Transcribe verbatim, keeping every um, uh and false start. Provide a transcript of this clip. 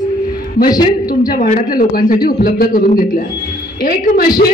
Machine तुमच्या वार्डातल्या लोकांसाठी उपलब्ध करून घेतल्या. एक मशीन.